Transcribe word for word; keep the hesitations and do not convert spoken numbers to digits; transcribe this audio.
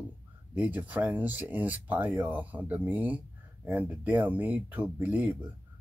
These friends inspire me and dare me to believe.